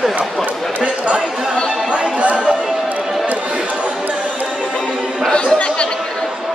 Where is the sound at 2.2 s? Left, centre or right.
Right.